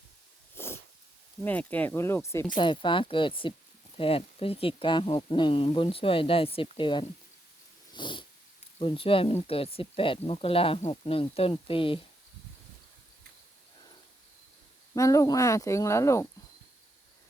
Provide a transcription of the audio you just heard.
แม่แก่กว่าลูก10สายฟ้าเกิด18พฤศจิกา61บุญช่วยได้10 เดือน บุญช่วยมันเกิด18มกรา61ต้นปี มาลูกมาถึงแล้วลูก